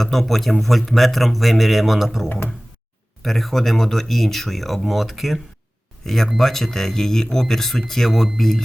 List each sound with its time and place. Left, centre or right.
0.0 s speech: centre
6.0 s speech: centre